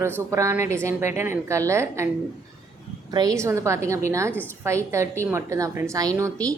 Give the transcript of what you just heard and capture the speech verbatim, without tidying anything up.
ஒரு சூப்பரான design pattern and colour and price வந்து பார்த்திங்க அப்படின்னா just five thirty மட்டும்தான் ஃப்ரெண்ட்ஸ். ஐநூற்றி.